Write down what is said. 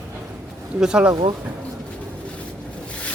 이거 살라고?